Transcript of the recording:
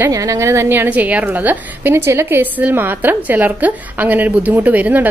ഞാൻ അങ്ങനെ തന്നെയാണ് ചെയ്യാറുള്ളത്. പിന്നെ ചില കേസിൽ മാത്രം ചിലർക്ക് അങ്ങനെ ഒരു ബുദ്ധിമുട്ട് വരുന്നുണ്ട്.